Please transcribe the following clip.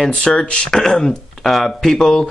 And search people.